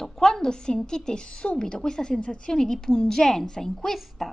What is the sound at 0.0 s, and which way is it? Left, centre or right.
A woman's voice, centre.